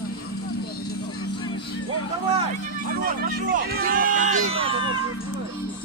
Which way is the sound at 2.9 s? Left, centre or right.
Right.